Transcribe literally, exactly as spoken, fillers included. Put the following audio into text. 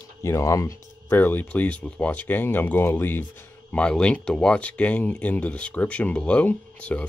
You know, I'm fairly pleased with WatchGang. I'm going to leave my link to WatchGang in the description below. So if